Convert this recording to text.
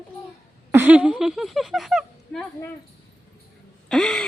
ના.